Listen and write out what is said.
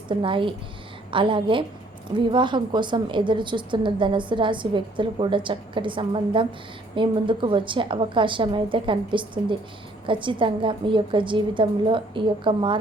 అలాగే వివాహం కోసం ఎదురు చూస్తున్న ధనుసు రాశి వ్యక్తులు కూడా చక్కటి సంబంధం మీ ముందుకు వచ్చే అవకాశం అయితే కనిపిస్తుంది. ఖచ్చితంగా మీ యొక్క జీవితంలో ఈ యొక్క మార్పు.